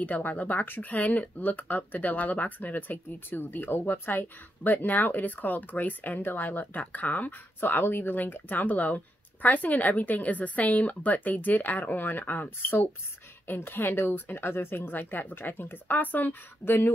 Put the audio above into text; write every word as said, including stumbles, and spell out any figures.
Delilah box. You can look up the Delilah box and it'll take you to the old website, but now it is called grace and delilah dot com. So I will leave the link down below. Pricing and everything is the same, but they did add on um, soaps and candles and other things like that, which I think is awesome. The new